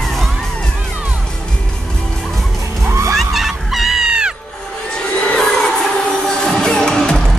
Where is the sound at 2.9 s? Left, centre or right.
Right.